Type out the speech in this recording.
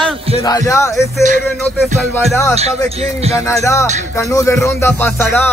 Te dará, ese héroe no te salvará. ¿Sabe quién ganará? Ganó de ronda pasará.